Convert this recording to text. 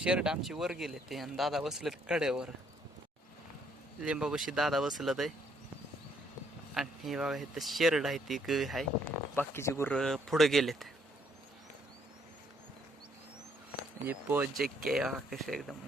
Shirt आमची वर गेले ते आणि दादा बसले कड्यावर. लिंबाबशी दादा बसलं ते. आणि हे बघा, इथं शेरड आहे, ती गाय आहे, बाकीचे गुरं पुढे गेलेत. म्हणजे पोच कसे एकदम.